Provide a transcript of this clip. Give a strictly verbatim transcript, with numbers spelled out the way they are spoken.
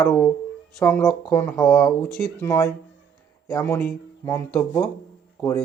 সংরক্ষণ হওয়া উচিত নয়, এমনই মন্তব্য করে।